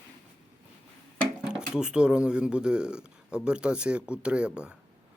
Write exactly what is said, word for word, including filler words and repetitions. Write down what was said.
В ту сторону він буде обертатися, яку треба.